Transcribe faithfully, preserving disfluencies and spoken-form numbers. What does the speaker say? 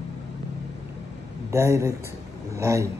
Direct line.